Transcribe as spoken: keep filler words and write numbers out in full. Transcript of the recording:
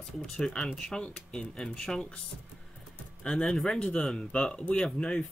Auto and chunk in M chunks, and then render them. But we have no